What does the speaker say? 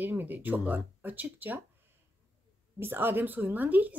Miydi? Çok açıkça biz Adem soyundan değiliz.